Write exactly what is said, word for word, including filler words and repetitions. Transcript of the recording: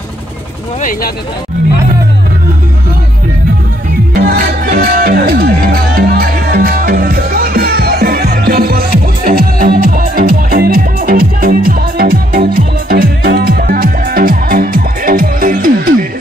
मुँह हिला देता।